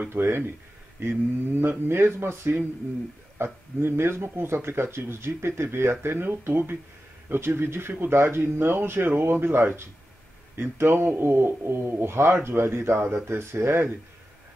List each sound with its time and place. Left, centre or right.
0.1 s speech: right